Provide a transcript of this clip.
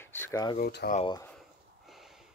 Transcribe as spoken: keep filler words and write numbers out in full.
Chicago Tower.